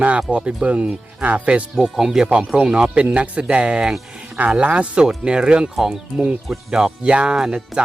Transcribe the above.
มาเพราะว่าไปเบิงเฟซบุ๊กของเบียร์พร้อมพงษ์เนาะเป็นนักแสดง ล่าสุดในเรื่องของมงกุฎดอกหญ้านะจ๊ะ